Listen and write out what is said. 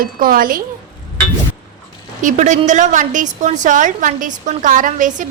కలుపుకోవాలి. ఇప్పుడు ఇందులో 1 tea spoon salt, 1 tea spoon కారం వేసి.